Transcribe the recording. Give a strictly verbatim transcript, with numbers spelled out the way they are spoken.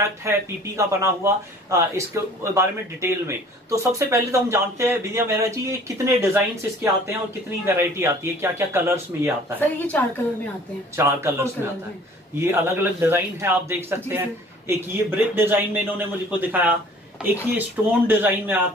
है पीपी का बना हुआ, इसके बारे में डिटेल में। तो सबसे पहले तो हम जानते हैं विद्या मेहरा जी, ये कितने डिजाइन इसके आते हैं और कितनी वैरायटी आती है, क्या क्या कलर्स में ये आता है? सर ये चार कलर में आते हैं। चार कलर्स में आता है। ये अलग अलग डिजाइन है, आप देख सकते हैं। एक ये ब्रिक डिजाइन में इन्होंने मुझको दिखाया, एक ये स्टोन डिजाइन में।